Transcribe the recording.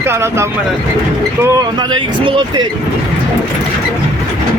Кара там в мене, то треба їх змолотити.